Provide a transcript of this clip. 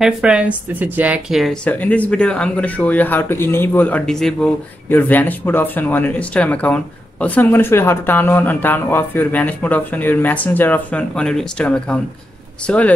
Hey friends, this is Jack here. So in this video, I'm going to show you how to enable or disable your vanish mode option on your Instagram account. Also, I'm going to show you how to turn on and turn off your vanish mode option, your messenger option on your Instagram account. So